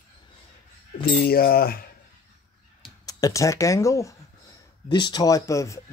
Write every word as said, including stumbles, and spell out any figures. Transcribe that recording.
The uh, attack angle, this type of